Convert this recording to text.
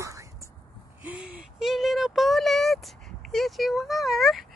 You little bullet. Yes, you are.